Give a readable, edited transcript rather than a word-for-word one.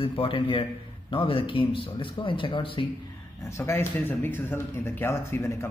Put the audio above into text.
Important here now with the game. So let's go and check out, see. And so guys, there is a mixed result in the Galaxy when it comes.